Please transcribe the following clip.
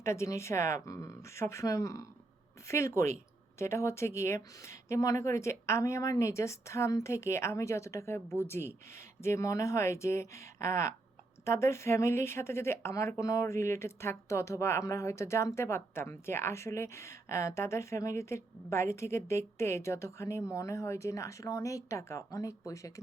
একটা জিনিস সবসময় ফিল করি, যেটা হচ্ছে গিয়ে যে মনে করি যে আমি আমার নিজের স্থান থেকে আমি যত টাকা বুঝি, যে মনে হয় যে তাদের ফ্যামিলির সাথে যদি আমার কোনো রিলেটেড থাকতো অথবা আমরা হয়তো জানতে পারতাম যে আসলে তাদের ফ্যামিলিতে বাইরে থেকে দেখতে যতখানি মনে হয় যে না আসলে অনেক টাকা, অনেক পয়সা।